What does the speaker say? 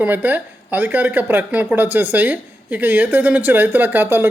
అయితే అధికారిక ప్రకటనలు కూడా చేశాయి. ఇక ఏ తేదీ నుంచి రైతుల ఖాతాల్లో